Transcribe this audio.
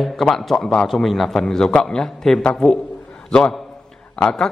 Các bạn chọn vào cho mình là phần dấu cộng nhé, thêm tác vụ. Rồi, các